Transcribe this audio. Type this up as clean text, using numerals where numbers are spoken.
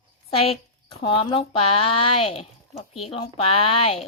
ใส่หอมลงไป บักพริกลงไป